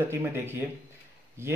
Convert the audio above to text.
गति में देखिए, ये।